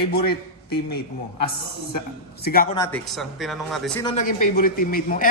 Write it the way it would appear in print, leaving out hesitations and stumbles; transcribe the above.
Favorite teammate mo? As si Gakonatics, ang tinanong natin. Sino naging favorite teammate mo?